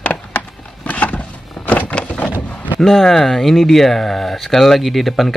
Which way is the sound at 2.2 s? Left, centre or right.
Left.